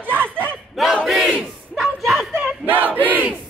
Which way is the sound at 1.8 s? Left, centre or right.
Centre.